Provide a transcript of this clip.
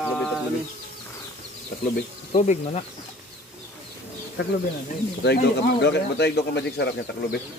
Taklobe, taklobe. Taklobe. Tubig man na. Taklobe na. Batay do ka magic sarap niya taklobe.